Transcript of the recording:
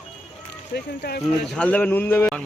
ঝাল দেবে, নুন দেবে।